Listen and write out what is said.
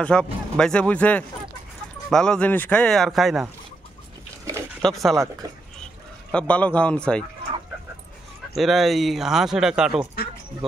সব বাইসে বুইসে ভালো জিনিস খায় আর খায় না, সব চালাক, সব ভালো খাওয়ান চাই। এরা এই হাঁস এটা কাটো।